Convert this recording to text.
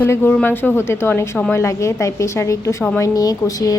আসলে গরুর মাংস হতে তো অনেক সময় লাগে, তাই প্রেশারে একটু সময় নিয়ে কষিয়ে।